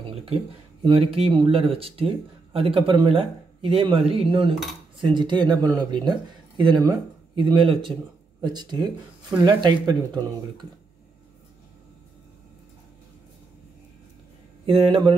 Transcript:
உங்களுக்கு இது மாதிரி க்ரீம் உள்ளார வச்சுட்டு அதுக்கப்புறமேல இதே மாதிரி இன்னொன்று செஞ்சுட்டு என்ன பண்ணணும் அப்படின்னா இதை நம்ம இது மேலே வச்சிடணும். வச்சுட்டு ஃபுல்லாக டைட் பண்ணி விட்டணும் உங்களுக்கு. இதை என்ன பண்ணணும்?